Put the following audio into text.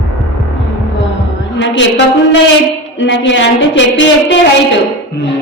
అబ్బా, నాకు చెప్పకుండా నాకు అంటే చెప్పి చెప్తే రైట్.